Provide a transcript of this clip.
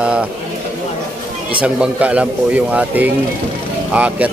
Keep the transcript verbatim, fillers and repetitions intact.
Isang bangka lang po yung ating aakyat.